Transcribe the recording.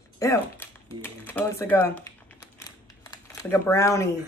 Ew. Yeah. It looks like a brownie.